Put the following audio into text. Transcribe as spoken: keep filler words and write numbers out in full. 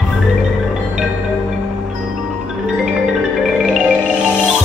(no speech)